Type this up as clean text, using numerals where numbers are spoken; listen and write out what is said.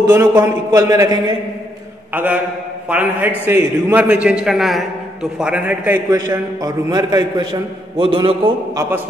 दोनों को हम इक्वल में रखेंगे। अगर फ़ारेनहाइट से रूमर में चेंज करना है तो फ़ारेनहाइट का इक्वेशन और रूमर का इक्वेशन वो दोनों को आपस।